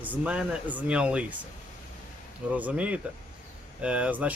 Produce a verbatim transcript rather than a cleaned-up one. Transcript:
З мене знялися. Розумієте? Е, значить,